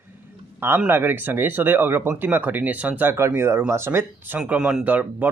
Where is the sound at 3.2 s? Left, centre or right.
Right.